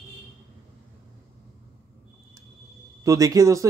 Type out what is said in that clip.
तो देखिए दोस्तों,